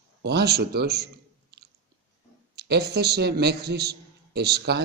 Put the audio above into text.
Ο άσωτος έφθασε μέχρις εσχάτου.